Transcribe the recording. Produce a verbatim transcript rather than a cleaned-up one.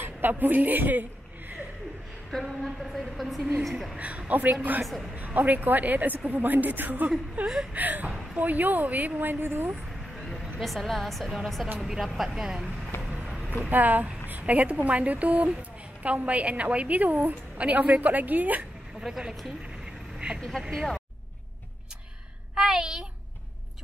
Tak boleh. Tolong hantar saya depan sini cakap. Off record. Off record eh, tak suka pemandu tu. Poyo weh pemandu tu. Biasalah, sebab dia rasa dia lebih rapat kan. Ah, lagi satu pemandu tu kawan baik anak Y B tu. Oh, ni off record lagi. Off record lagi. Hati-hati tau. Hai.